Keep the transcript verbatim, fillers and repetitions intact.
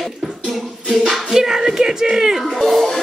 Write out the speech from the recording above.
Get out of the kitchen!